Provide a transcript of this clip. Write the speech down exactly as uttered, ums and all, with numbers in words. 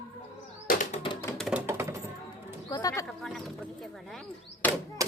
ಗೊತ್ತಾಕ. ಪೊನಕ.